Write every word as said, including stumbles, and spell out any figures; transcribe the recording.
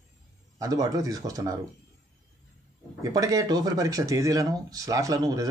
అందుబాటులో తీసుకొస్తున్నారు. ఇప్పటికే టోఫెల్ పరీక్ష తేదీలను, స్లాట్లను.